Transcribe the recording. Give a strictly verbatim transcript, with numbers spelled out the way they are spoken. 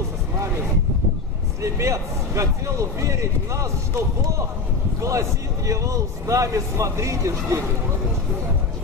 С нами слепец хотел уверить нас, что Бог гласит его устами: смотрите, ждите.